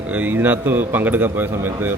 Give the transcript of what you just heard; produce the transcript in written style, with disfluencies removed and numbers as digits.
ഇതിനകത്ത് പങ്കെടുക്കാൻ പോയ സമയത്ത്.